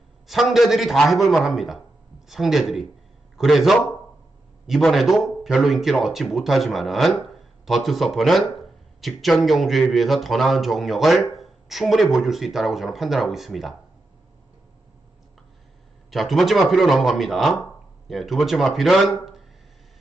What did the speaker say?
상대들이 다 해볼만 합니다. 상대들이. 그래서 이번에도 별로 인기를 얻지 못하지만은 더트서퍼는 직전 경주에 비해서 더 나은 적응력을 충분히 보여줄 수 있다고 저는 판단하고 있습니다. 자, 두 번째 마필로 넘어갑니다. 예, 두 번째 마필은